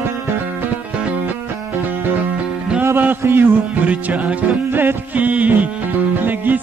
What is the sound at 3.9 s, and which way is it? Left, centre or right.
Music, right.